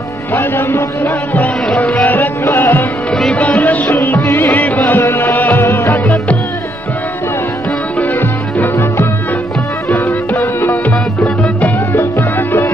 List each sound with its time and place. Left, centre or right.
0.3 s a man's voice: left
1.8 s a sound: centre
2.4 s music: left
3.1 s music: centre
3.3 s music: left
8.0 s music: left
9.8 s music: left